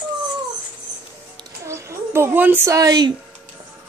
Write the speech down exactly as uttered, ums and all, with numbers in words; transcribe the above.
But once I